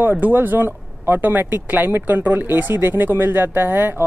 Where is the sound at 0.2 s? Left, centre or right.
Right.